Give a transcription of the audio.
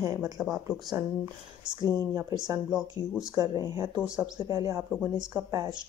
है, मतलब आप लोग सन स्क्रीन या फिर sun block use कर रहे हैं, तो सबसे पहले आप लोगों ने इसका पैच।